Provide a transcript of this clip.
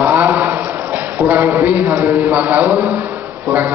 Maaf, kurang lebih hampir 5 tahun kurang.